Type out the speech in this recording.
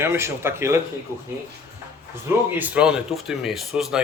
Znajdujemy się w takiej letniej kuchni. Z drugiej strony, tu w tym miejscu, znajdujemy